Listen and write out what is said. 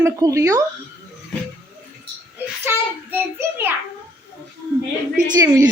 Demek oluyor? Sen dedim ya. Hiç yemeyeceğim.